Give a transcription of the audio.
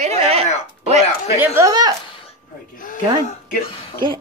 Wait a minute. Blow it out. Blow it out. You didn't blow it out. All right, get it. Go on. Get it. Get it.